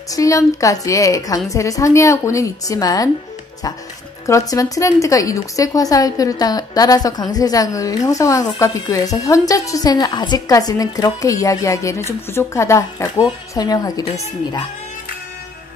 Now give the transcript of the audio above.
7년까지의 강세를 상회하고는 있지만, 자, 그렇지만 트렌드가 이 녹색 화살표를 따라서 강세장을 형성한 것과 비교해서 현재 추세는 아직까지는 그렇게 이야기하기에는 좀 부족하다라고 설명하기도 했습니다.